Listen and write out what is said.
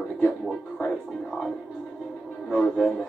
To get more credit from God, in order then to